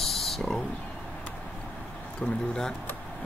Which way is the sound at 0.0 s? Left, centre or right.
Centre.